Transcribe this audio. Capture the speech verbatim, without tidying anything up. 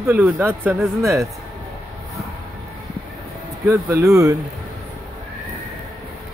Balloon, that's an, isn't it? It's a good balloon.